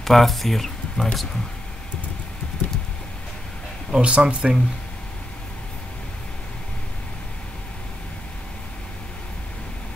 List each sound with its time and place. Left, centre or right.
0.0 s speech: centre
3.9 s speech: right